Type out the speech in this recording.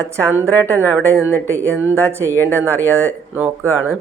ചന്ദ്രേട്ടൻ അവിടെ നിന്നിട്ട് എന്താ ചെയ്യേണ്ടതെന്നറിയാതെ നോക്കുകയാണ്.